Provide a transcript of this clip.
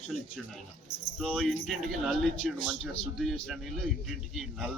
లక్షలు ఇచ్చిండు ఆయన. సో ఇంటింటికి నల్లు ఇచ్చిండు, మంచిగా శుద్ధి చేసిన నీళ్ళు ఇంటింటికి నల్ల.